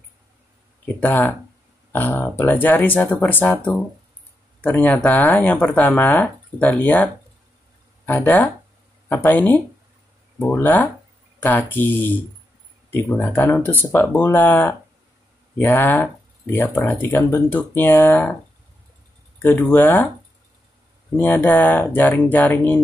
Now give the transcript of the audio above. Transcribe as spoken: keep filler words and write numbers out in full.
Kita uh, pelajari satu persatu. Ternyata yang pertama kita lihat ada apa ini? Bola kaki. Digunakan untuk sepak bola. Ya, dia perhatikan bentuknya. Kedua, ini ada jaring-jaring ini.